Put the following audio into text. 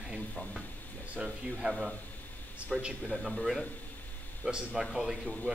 Came from. So if you have a spreadsheet with that number in it, versus my colleague who would work